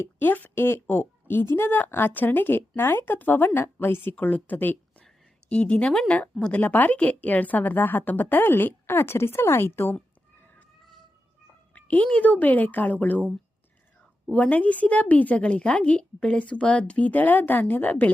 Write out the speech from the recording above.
FAO ಈ ದಿನದ ಆಚರಣೆಗೆ ನಾಯಕತ್ವವನ್ನು ವಹಿಸಿಕೊಳ್ಳುತ್ತದೆ. ಈ ದಿನವನ್ನು ಮೊದಲ ಬಾರಿಗೆ 2019ರಲ್ಲಿ ಆಚರಿಸಲಾಯಿತು. ಏನಿದು ಬೇಳೆಕಾಳುಗಳು? ಒಣಗಿಸಿದ ಬೀಜಗಳಿಗಾಗಿ ಬೆಳೆಸುವ ದ್ವಿದಳ ಧಾನ್ಯದ ಬೆಳೆ.